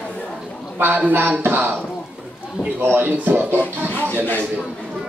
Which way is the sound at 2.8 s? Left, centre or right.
Right.